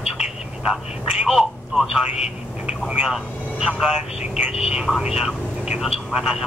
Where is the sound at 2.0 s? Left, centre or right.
Right.